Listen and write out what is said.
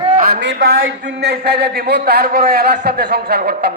আমি ভাই দুনিয়ায় সাইডে দিব, তারপরে এরার সাথে সংসার করতাম।